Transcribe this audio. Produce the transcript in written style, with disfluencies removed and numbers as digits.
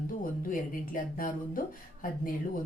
1, 2 ಎಂಟ್ಲೆ 16, 1 17.